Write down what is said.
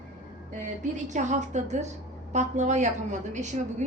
Bir iki haftadır baklava yapamadım. Eşime bugün